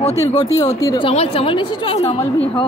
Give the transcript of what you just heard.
ओतिर गोटी, ओतिर चावल, चावल नहीं सिंचवाए? चावल भी हो।